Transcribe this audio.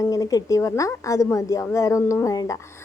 അങ്ങനെ കിട്ടി പറഞ്ഞാൽ അത് മതിയാവും, വേറെ ഒന്നും വേണ്ട.